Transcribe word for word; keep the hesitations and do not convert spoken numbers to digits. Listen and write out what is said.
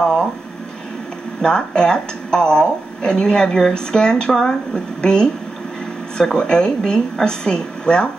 All, not at all. And you have your Scantron with B, circle A, B, or C. Well,